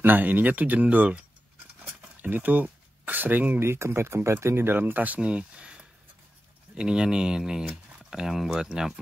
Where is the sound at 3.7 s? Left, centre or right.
Right.